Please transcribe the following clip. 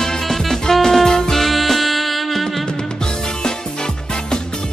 (no speech)